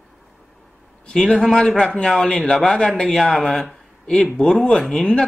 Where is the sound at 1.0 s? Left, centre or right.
Centre.